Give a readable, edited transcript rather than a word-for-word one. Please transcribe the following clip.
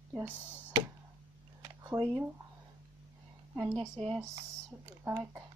Just for you. And this is like.